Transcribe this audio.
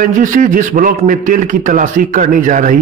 ONGC जिस block में तेल की तलाशी करने जा रही।